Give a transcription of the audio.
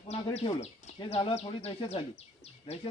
पुन्हा घरी ठेवलं. हे झालं, थोडी दहशत झाली. दहशत.